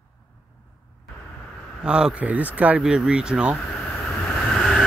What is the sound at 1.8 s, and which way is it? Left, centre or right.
Speech, centre.